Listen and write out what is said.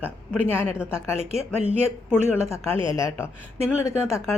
ഇവിടെ ഞാനെടുത്ത തക്കാളിക്ക് വലിയ പുളിയുള്ള തക്കാളിയല്ല കേട്ടോ. നിങ്ങളെടുക്കുന്ന തക്കാളി.